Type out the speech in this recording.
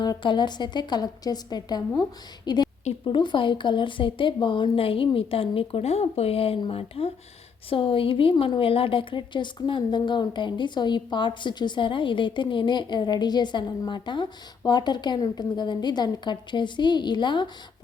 Colours అయితే collect చేసి పెట్టాము. ఇదే ఇప్పుడు 5 కలర్స్ అయితే బాగున్నాయి, మిగతా అన్నీ కూడా పోయాయన్నమాట. సో ఇవి మనం ఎలా డెకరేట్ చేసుకున్నా అందంగా ఉంటాయండి. సో ఈ పార్ట్స్ చూసారా, ఇదైతే నేనే రెడీ చేశాను అనమాట. వాటర్ can ఉంటుంది కదండి, దాన్ని కట్ చేసి ఇలా.